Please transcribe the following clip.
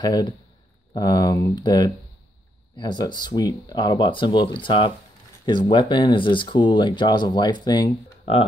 Head that has that sweet Autobot symbol at the top. His weapon is this cool like Jaws of Life thing.